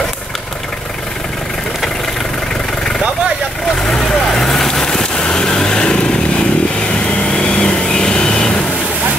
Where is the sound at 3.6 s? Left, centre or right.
Centre.